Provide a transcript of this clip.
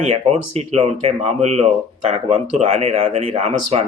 Account సీట్లో ఉంటే మామూలులో తనకు వంతు రానే రాదని రామస్వామి.